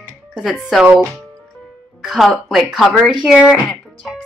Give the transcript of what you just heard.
because it's so covered here and it protects.